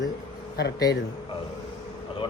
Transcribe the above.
കറക്റ്റായിരുന്നു. അത്.